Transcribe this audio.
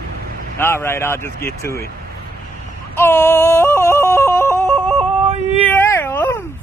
All right, I'll just get to it. Oh, yeah.